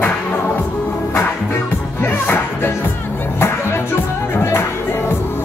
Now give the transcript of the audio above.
I feel yes, something. You don't have to worry, baby.